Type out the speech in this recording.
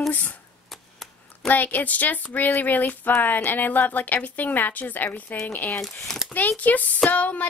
Like, it's just really, really fun, and I love, like, everything matches everything, and thank you so much.